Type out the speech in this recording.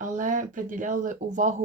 Але приділяли увагу.